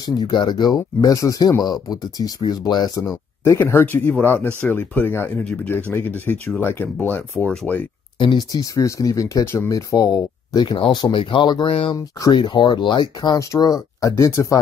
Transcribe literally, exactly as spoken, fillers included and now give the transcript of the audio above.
You gotta go. Messes him up with the T-spears blasting him. They can hurt you even without necessarily putting out energy projection. They can just hit you like in blunt force weight. And these T-spheres can even catch them mid-fall. They can also make holograms, create hard light construct, identify